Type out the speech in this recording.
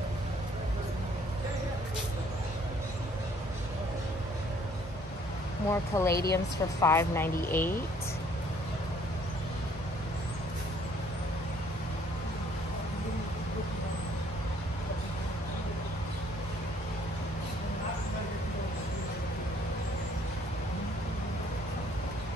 More caladiums for $5.98.